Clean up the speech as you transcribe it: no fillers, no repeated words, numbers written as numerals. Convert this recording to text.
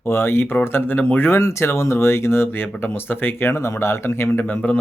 ഈ പ്രവർത്തനത്തിന്റെ മുഴുവൻ ചിലവും നിർവഹിക്കുന്നത് പ്രിയപ്പെട്ട മുസ്തഫയ്ക്കാണ്. നമ്മുടെ ആൾട്ടൻഹേമിന്റെ മെമ്പർ.